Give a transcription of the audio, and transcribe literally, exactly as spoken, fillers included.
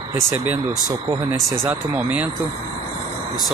Recebendo socorro nesse exato momento.